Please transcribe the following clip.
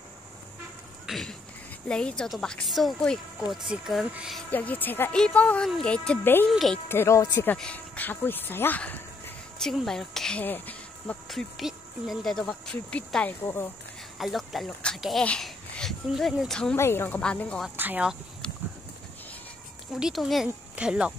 레이저도 막 쏘고 있고 지금 여기 제가 1번 게이트 메인 게이트로 지금 가고 있어요. 지금 막 이렇게 막 불빛 있는데도 막 불빛 달고 알록달록하게. 인도에는 정말 이런 거 많은 것 같아요. 우리 동네는 별로.